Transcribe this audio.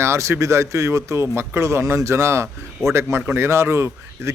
RCBದಾಯಿತು. ಇವತ್ತು ಮಕ್ಕಳದು 11 ಜನ ಓವರ್ಟೇಕ್ ಮಾಡ್ಕೊಂಡು ಏನಾದ್ರು ಇದಕ್ಕೆ.